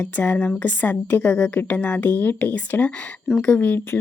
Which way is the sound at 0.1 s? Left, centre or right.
Left.